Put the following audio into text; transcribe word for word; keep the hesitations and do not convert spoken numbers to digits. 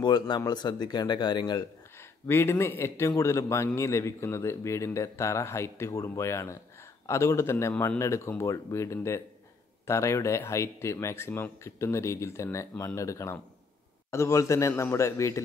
നമ്മൾ ശ്രദ്ധിക്കേണ്ട കാര്യങ്ങൾ. വീടിന് ഏറ്റവും കൂടുതൽ ഭംഗി ലഭിക്കുന്നത് വീടിന്റെ തറ ഹൈറ്റ് കൂടുമ്പോഴാണ്. അതുകൊണ്ട് തന്നെ മണ്ണെടുക്കുമ്പോൾ വീടിന്റെ തറയുടെ ഹൈറ്റ് മാക്സിമം കിട്ടുന്ന രീതിയിൽ തന്നെ മണ്ണെടുക്കണം. അതുപോലെ തന്നെ നമ്മുടെ വീട്ടിൽ.